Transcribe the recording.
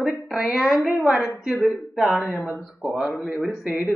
അത് ട്രയാങ്കിൾ വരച്ചതാണ് നമ്മൾ സ്ക്വയറിൽ ഒരു സൈഡ്.